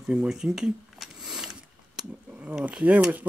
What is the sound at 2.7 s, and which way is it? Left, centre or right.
Stir, right.